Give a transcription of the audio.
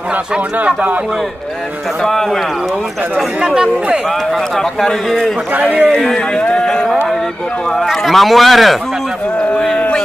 Mamwere.